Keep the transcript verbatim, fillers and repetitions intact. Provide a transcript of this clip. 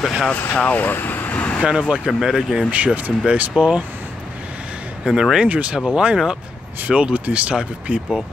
But have power. Kind of like a metagame shift in baseball. And the Rangers have a lineup filled with these type of people.